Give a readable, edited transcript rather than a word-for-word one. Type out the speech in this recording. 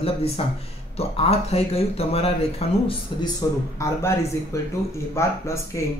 મતલબ દિશા. તો આ થઈ ગયું તમારા રેખાનું સદિશ સ્વરૂપ, r bar is equal to a bar plus k.